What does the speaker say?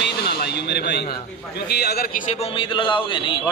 उम्मीद ना लाइयो मेरे भाई, क्योंकि अगर किसी पे उम्मीद लगाओगे नहीं।